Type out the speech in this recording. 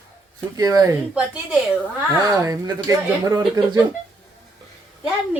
શું કહેવાય? પતિદેવ. હા, એમને તો કંઈક જમણવાર કરજો. ત્યારની.